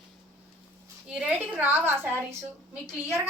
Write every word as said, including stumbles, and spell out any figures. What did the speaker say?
ఈ రేటుకి రావా శారీస్? మీకు క్లియర్గా.